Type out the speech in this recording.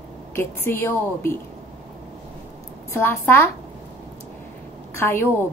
Getsuyobi. Selasa, Kayobi.